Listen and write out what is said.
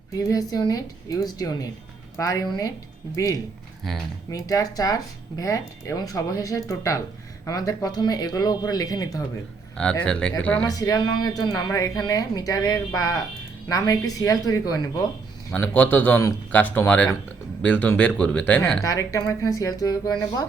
Previous unit, used unit, per unit, bill, meter charge, VAT এবং সর্বশেষে total. আমাদের প্রথমে এগুলো উপরে লিখে নিতে হবে। আচ্ছা, লিখে এরপর আমার সিরিয়াল নং এর জন্য আমরা এখানে মিটারের বা নামে একটি সিরিয়াল তৈরি করে নেব। মানে কতজন কাস্টমারের বিল তুমি বের করবে, তাই না? হ্যাঁ, তার একটা আমরা এখানে সিরিয়াল তৈরি করে নেব।